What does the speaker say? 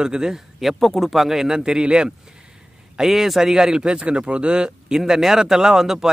இருக்குது, எப்போ கொடுப்பாங்க என்னன்னு தெரியல. ஐஏஎஸ் அதிகாரிகள் பேசுகின்ற பொழுது இந்த நேரத்தெல்லாம் வந்து